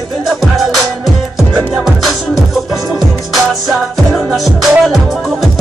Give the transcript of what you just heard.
Δεν τα παραλένε. Με μια ματιά σου νιώθω πως μου δίνεις πάσα. Θέλω να σου πω, αλλά μου κόβεις.